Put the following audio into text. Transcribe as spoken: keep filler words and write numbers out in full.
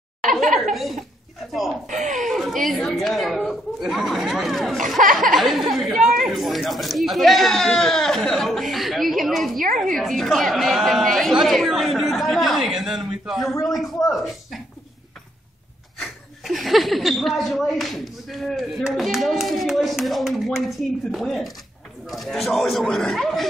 Is I didn't think we could put the hoop on. You can, you can move your hoop. You can't move the main hoop. That's what we were going to do at the beginning, and then we thought. You're really close. Congratulations. There was no stipulation that only one team could win. There's always a winner.